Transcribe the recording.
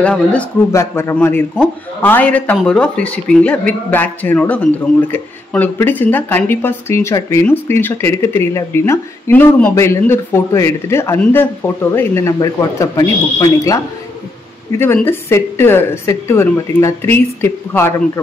வந்து screw back வர்ற மாதிரி இருக்கும். 1050 ரூபா ஃப்ரீ ஷிப்பிங்கில் வித் பேக் செயினோட வந்துடும் உங்களுக்கு. உங்களுக்கு பிடிச்சிருந்தா கண்டிப்பாக ஸ்க்ரீன்ஷாட் வேணும். ஸ்க்ரீன்ஷாட் எடுக்க தெரியல அப்படின்னா இன்னொரு மொபைல்லேருந்து ஒரு ஃபோட்டோ எடுத்துகிட்டு அந்த ஃபோட்டோவை இந்த நம்பருக்கு வாட்ஸ்அப் பண்ணி புக் பண்ணிக்கலாம். இது வந்து செட்டு வரும் பார்த்தீங்களா, 3 ஸ்டெப் ஹாரம்ன்ற.